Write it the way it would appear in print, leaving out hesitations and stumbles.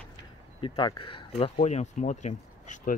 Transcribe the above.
Итак, заходим, смотрим, что